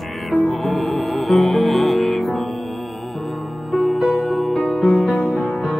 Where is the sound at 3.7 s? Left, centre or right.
Centre.